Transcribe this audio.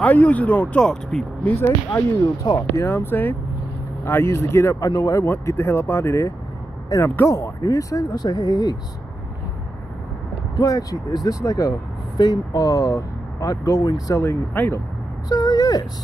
I usually don't talk to people. You know what I'm saying? I usually don't talk, you know what I'm saying? I usually get up, I know what I want, get the hell up out of there, and I'm gone. You know what I'm saying? I say, hey, do I actually, is this like a fame, ongoing selling item? So yes.